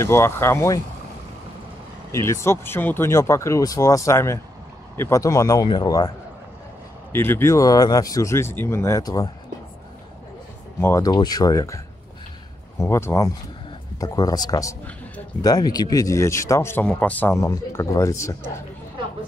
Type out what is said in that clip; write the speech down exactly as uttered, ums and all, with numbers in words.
Была хромой, и лицо почему-то у нее покрылось волосами, и потом она умерла. И любила она всю жизнь именно этого молодого человека. Вот вам такой рассказ. Да, в Википедии я читал, что Мопассан, он, как говорится,